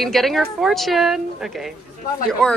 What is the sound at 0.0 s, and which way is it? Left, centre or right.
Speech, centre.